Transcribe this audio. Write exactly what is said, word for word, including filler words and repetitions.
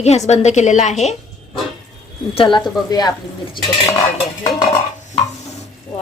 Gas बंद केलेला आहे. चला तर बघूया आपली मिरची कशी झालेली आहे.